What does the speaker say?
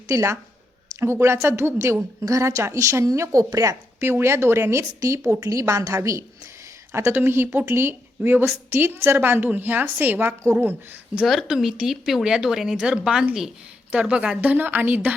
तिला गुगुळाचा धूप देऊन घराच्या ईशान्य कोपऱ्यात पिवळ्या दोऱ्यानेच ती पोटली बांधावी. आता तुम्ही ही पोटली व्यवस्थित जर बांधून ह्या सेवा करून जर तुम्ही ती पिवळ्या दोऱ्याने जर बांधली तर बघा, धन आणि